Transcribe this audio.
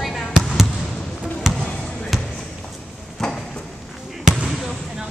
Rebound. You go and I'll.